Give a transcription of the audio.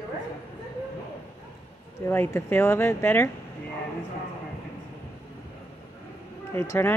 Do you like the feel of it better? Yeah, this one's perfect. Okay, turn on.